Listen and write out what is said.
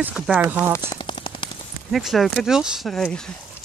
Even bui gehad. Niks leuk hè, Duls, de regen.